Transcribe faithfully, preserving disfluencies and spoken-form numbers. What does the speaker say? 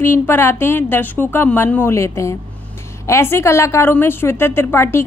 Screen पर आते हैं, दर्शकों का मन मोह लेते हैं। ऐसे कलाकारों में श्वेता त्रिपाठी।